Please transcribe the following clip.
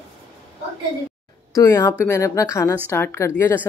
तो यहाँ पे मैंने अपना खाना स्टार्ट कर दिया। जैसे।